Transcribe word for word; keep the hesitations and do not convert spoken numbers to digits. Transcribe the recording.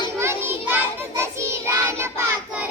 मनी गात जशी रान पाखर.